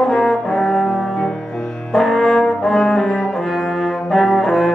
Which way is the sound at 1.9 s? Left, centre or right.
Centre.